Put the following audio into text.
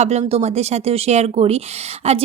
ভাবলাম তোমাদের সাথেও শেয়ার করি। আর।